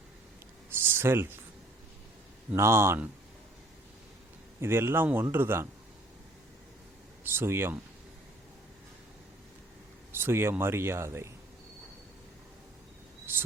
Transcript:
Self, நான், இதெல்லாம் ஒன்றுதான். சுயம், சுயமரியாதை.